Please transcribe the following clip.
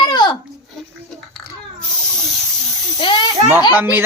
మొఖం మీద.